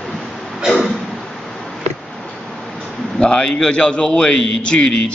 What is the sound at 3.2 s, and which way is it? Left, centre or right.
A man's voice, centre.